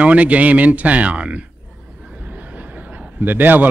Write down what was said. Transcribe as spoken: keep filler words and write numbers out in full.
Only game in town. The devil.